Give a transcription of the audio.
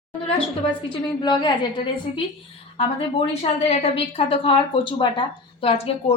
বন্ধুরা, সুতপাস কিচেন ব্লগে আজ একটা রেসিপি, আমাদের বরিশালদের একটা বিখ্যাত খাবার কচু বাটা। তো আজকে।